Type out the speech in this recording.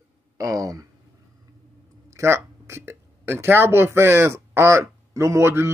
And Cowboy fans aren't no more